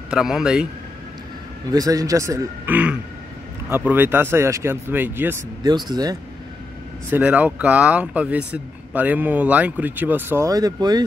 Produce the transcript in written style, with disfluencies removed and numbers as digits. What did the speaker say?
Tramandaí. Vamos ver se a gente aproveitar isso aí, acho que antes do meio-dia, se Deus quiser. Acelerar o carro pra ver se paremos lá em Curitiba só e depois.